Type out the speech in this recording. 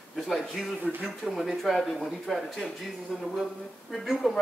Just like Jesus rebuked him when he tried to tempt Jesus in the wilderness. Rebuke him.